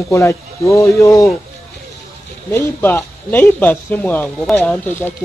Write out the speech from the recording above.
Nkola kyoyo neighbor si mwangu oba yantega.